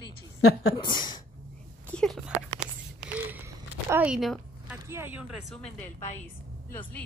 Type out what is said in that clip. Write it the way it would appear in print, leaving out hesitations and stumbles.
Lichis. Qué raro que es. Ay, no. Aquí hay un resumen del país, los lichis.